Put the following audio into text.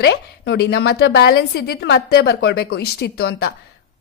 ನೋಡಿ, ನಮ್ಮ ಹತ್ರ ಬ್ಯಾಲೆನ್ಸ್ ಇದ್ದಿದ್ದು ಮತ್ತೆ ಬರ್ಕೊಳ್ಬೇಕು ಇಷ್ಟಿತ್ತು ಅಂತ.